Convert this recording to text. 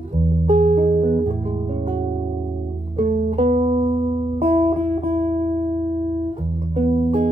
(no speech)